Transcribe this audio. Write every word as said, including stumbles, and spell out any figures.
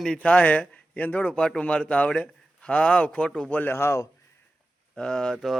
ની થાય એને થોડું પાટું મારતા આવડે. હાવ ખોટું બોલે હાવ. તો.